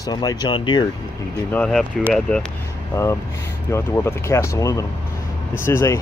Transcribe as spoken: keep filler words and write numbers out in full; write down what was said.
Unlike John Deere, you do not have to add the, um, you don't have to worry about the cast aluminum. This is a